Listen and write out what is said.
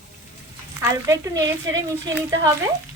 আলুটা একটু নেড়ে চেড়ে মিশিয়ে নিতে হবে।